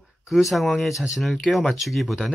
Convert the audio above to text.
그 상황에 자신을 꿰어 맞추기보다는.